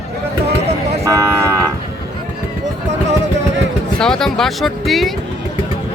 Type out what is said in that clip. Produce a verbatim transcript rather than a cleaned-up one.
চাওয়া দাম বাষট্টি।